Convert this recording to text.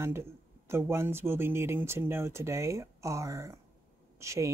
And the ones we'll be needing to know today are change.